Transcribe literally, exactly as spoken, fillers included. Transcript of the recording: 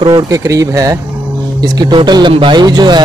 करोड़ के करीब है। इसकी टोटल लंबाई जो है।